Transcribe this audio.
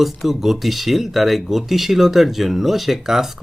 বস্তু গতিশীল, তার এই গতিশীলতার জন্য সে কাজ।